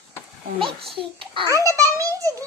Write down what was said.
Meksika. Anne ben minicik.